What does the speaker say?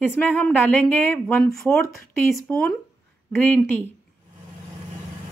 इसमें हम डालेंगे 1/4 teaspoon green tea.